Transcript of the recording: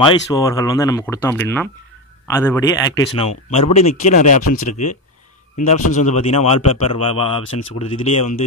Voice ஓவர்கள் வந்து நம்ம கொடுத்தோம் அப்படின்னா அதுபடியே ஆக்டிவேஷன் ஆகும். மறுபடியும் இந்த கீழே நிறைய ஆப்ஷன்ஸ் இருக்குது. இந்த ஆப்ஷன்ஸ் வந்து பார்த்தீங்கன்னா வால்பேப்பர் ஆப்ஷன்ஸ் கொடுத்துட்டு இதுலேயே வந்து.